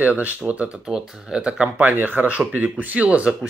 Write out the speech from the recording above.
Значит, эта компания хорошо перекусила, закусила.